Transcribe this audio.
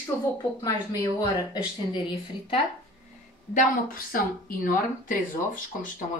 Isto levou pouco mais de meia hora a estender e a fritar. Dá uma porção enorme, 3 ovos, como estão a